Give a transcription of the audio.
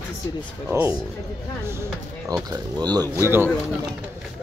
Oh. Okay. Well, look, we gonna.